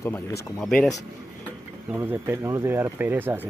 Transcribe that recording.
Mayores con más veras. No nos debe dar pereza hacer.